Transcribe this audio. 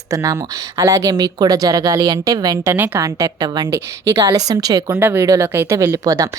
చేస్తున్నాము. అలాగే మీకు కూడా జరగాలి అంటే వెంటనే కాంటాక్ట్ అవ్వండి. ఇక ఆలస్యం చేయకుండా వీడియోలోకి అయితే వెళ్ళిపోదాం.